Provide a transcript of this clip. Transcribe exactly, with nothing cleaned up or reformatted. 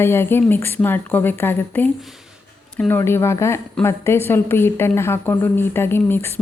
ಡ್ರೈಯಾಗಿ mix ಮಾಡ್ಕೋಬೇಕಾಗುತ್ತೆ. ನೋಡಿ, ಇವಾಗ ಮತ್ತೆ ಸ್ವಲ್ಪ ಹಿಟ್ಟನ್ನು ಹಾಕ್ಕೊಂಡು ನೀಟಾಗಿ ಮಿಕ್ಸ್.